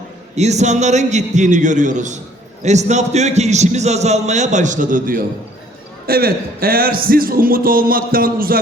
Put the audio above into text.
İnsanların gittiğini görüyoruz. Esnaf diyor ki işimiz azalmaya başladı diyor. Evet, eğer siz umut olmaktan uzak